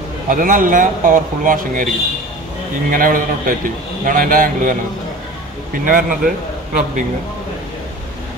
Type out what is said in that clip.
അത് നല്ല powerful washing ആയിരിക്കും. ഇങ്ങനെ ഇവിടെ റൊട്ടേറ്റ് ചെയ്യും. ഇതാണ് അതിന്റെ ആംഗിൾ വരുന്നത്. പിന്നെ വരുന്നത് സ്ക്രബിങ്.